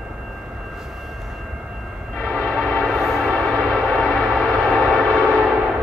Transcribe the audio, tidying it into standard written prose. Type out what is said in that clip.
(no speech)